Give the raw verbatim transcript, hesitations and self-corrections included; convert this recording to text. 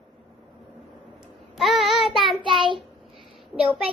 เออเออตามใจ เดี๋ยวไป